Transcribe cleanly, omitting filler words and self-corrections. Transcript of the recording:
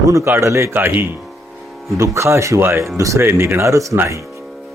काढले काही, दुःखाशिवाय दुसरे निघणारच नाही.